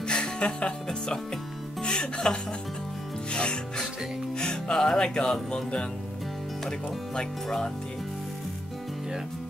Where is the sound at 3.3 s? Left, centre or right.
Left.